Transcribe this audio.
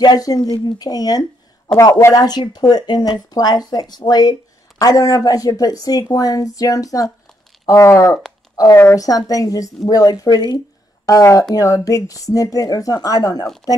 Suggestions if you can about what I should put in this PlastX sleeve. I don't know if I should put sequins, gemstones, or something just really pretty. You know, a big snippet or something. I don't know.